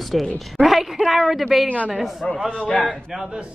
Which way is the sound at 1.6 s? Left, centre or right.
Left.